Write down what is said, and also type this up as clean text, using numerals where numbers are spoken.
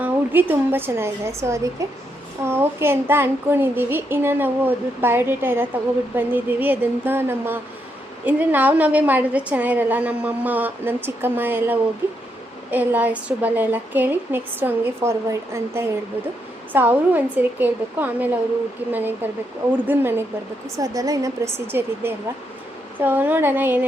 ಹುಡುಗಿ ತುಂಬ ಚೆನ್ನಾಗಿದೆ. ಸೊ ಅದಕ್ಕೆ ಓಕೆ ಅಂತ ಅಂದ್ಕೊಂಡಿದ್ದೀವಿ. ಇನ್ನು ನಾವು ಅದು ಬಯೋಡೇಟಾ ಎಲ್ಲ ತೊಗೊಬಿಟ್ಟು ಬಂದಿದ್ದೀವಿ. ಅದನ್ನು ನಮ್ಮ ಅಂದರೆ ನಾವೇ ಮಾಡಿದ್ರೆ ಚೆನ್ನಾಗಿರಲ್ಲ. ನಮ್ಮಮ್ಮ, ನಮ್ಮ ಚಿಕ್ಕಮ್ಮ ಎಲ್ಲ ಹೋಗಿ ಎಲ್ಲ ಹೆಸ್ರು ಬಲ ಎಲ್ಲ ಕೇಳಿ ನೆಕ್ಸ್ಟು ಹಂಗೆ ಫಾರ್ವರ್ಡ್ ಅಂತ ಹೇಳ್ಬೋದು. ಸೊ ಅವರು ಒಂದ್ಸರಿ ಕೇಳಬೇಕು, ಆಮೇಲೆ ಅವರು ಹುಡುಗಿ ಮನೆಗೆ ಬರಬೇಕು, ಹುಡ್ಗನ ಮನೆಗೆ ಬರಬೇಕು. ಸೊ ಅದೆಲ್ಲ ಇನ್ನೂ ಪ್ರೊಸೀಜರ್ ಇದೆ ಅಲ್ವಾ? ಸೊ ನೋಡೋಣ. ಏನೇ.